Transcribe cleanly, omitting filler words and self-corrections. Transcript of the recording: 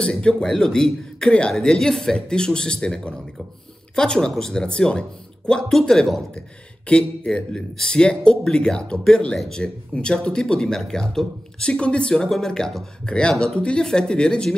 Esempio quello di creare degli effetti sul sistema economico. Faccio una considerazione. Qua, tutte le volte che si è obbligato per legge un certo tipo di mercato, si condiziona quel mercato, creando a tutti gli effetti dei regimi.